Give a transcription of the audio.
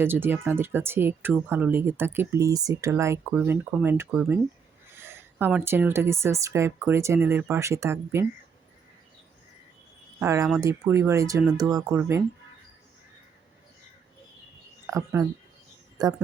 যদি আপনাদের কাছে একটু ভালো লেগে থাকে প্লিজ একটা লাইক করবেন, কমেন্ট করবেন, আমার চ্যানেলটাকে সাবস্ক্রাইব করে চ্যানেলের পাশে থাকবেন আর আমাদের পরিবারের জন্য দোয়া করবেন। আপনার।